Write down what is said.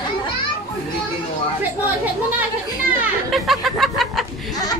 Hindi kinuha. Shit mo na, shit mo na.